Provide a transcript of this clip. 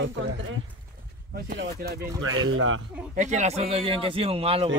Encontré. Ay, sí la voy a tirar bien yo. Es que las otras dicen que sí son malos.